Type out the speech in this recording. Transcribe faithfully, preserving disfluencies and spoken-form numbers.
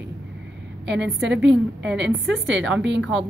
And instead of being and insisted on being called.